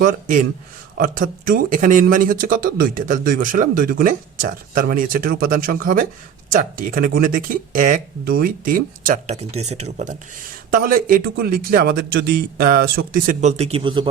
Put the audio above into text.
N অর্থাৎ 2, এখানে N মানে হচ্ছে কত? দুইটা, তাহলে 2 বসালাম, 2 দুগুণে 4, তার মানে এ সেটের উপাদান সংখ্যা হবে 4টি। এখানে গুণে দেখি 1 2 3 4টা কিন্তু এ সেটের উপাদান। তাহলে এটুকু লিখলে আমাদের যদি শক্তি সেট বলতে কি বোঝো বা